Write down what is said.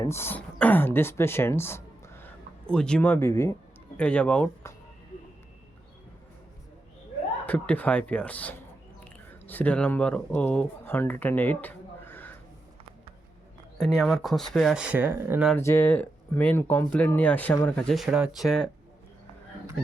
This patients Ujima Bibi, age about 55 years, serial number 108। ইনি আমার খোঁজ পেয়ে আসছে। এনার যে মেন কমপ্লেন নিয়ে আসছে আমার কাছে সেটা হচ্ছে।